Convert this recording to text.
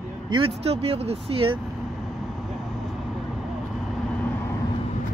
You would still be able to see it.